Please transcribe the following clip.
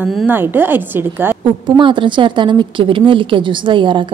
നന്നായിട്ട് അരിച്ചെടുക്കുക. ഉപ്പ് മാത്രം ചേർത്താണ് മിക്കവരും നെല്ലിക്ക ജ്യൂസ് തയ്യാറാക്കുക.